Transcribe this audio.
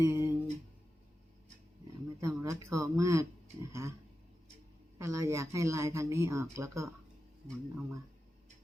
ไม่ต้องรัดคอมากนะคะ ถ้าเราอยากให้ลายทางนี้ออกแล้วก็หมุนออกมา